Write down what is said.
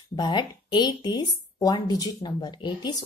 But 8 is one digit number. 8 is